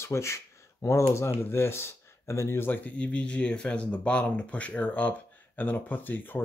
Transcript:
Switch one of those onto this, and then use like the EVGA fans on the bottom to push air up, and then I'll put the